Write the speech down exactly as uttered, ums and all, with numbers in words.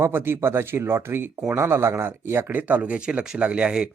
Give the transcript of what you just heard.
सभापती पदाची लॉटरी कोणाला लागणार याकडे तालुक्याचे लक्ष लागले आहे.